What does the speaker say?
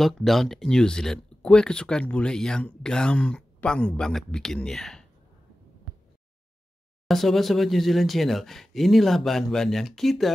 Lockdown New Zealand, kue kesukaan bule yang gampang banget bikinnya. Sobat-sobat New Zealand Channel, inilah bahan-bahan yang kita